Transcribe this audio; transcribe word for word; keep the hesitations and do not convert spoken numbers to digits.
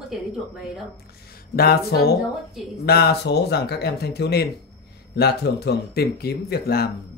Có tiền đi chuộc về đâu. Đa số đa số rằng các em thanh thiếu niên là thường thường tìm kiếm việc làm.